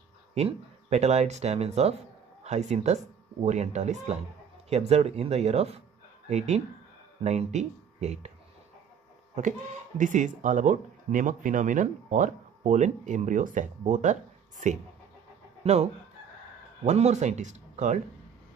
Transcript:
In petaloid stamens of Hyacinthus orientalis plant. He observed in the year of 1898. Okay, this is all about Nemach phenomenon or pollen embryo sac. Both are same. Now, one more scientist called